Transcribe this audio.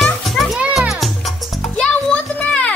Yeah. Yeah, wotne.